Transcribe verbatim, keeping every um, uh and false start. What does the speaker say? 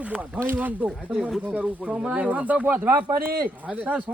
બોધો even તો. હા, તે એવું જ કરવું પડે. સોમણા ઈવન તો બોધવા પડી. હા, તે. તાર.